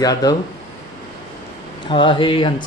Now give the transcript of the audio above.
यादव. हा आहे यांचा.